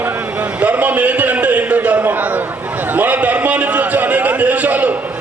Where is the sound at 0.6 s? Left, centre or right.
Right.